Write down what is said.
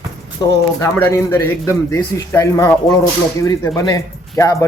તો ગામડાની અંદર એકદમ દેશી સ્ટાઇલમાં ઓળો રોટલો કેવી રીતે બને, ક્યાં બને.